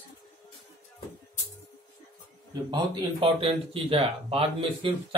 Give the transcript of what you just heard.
ये बहुत इंपॉर्टेंट चीज है। बाद में सिर्फ।